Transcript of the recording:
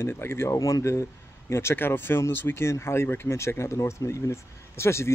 Like if y'all wanted to, you know, check out a film this weekend, highly recommend checking out The Northman, especially if you